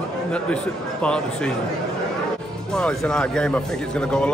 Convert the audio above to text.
This part of the season. Well, it's an hard game. I think it's going to go a